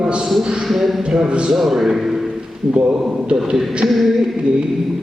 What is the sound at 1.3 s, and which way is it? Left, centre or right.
Speech, right.